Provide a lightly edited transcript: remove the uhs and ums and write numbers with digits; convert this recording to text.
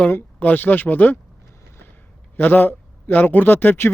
Karşılaşmadı. Ya da yani kurda tepki.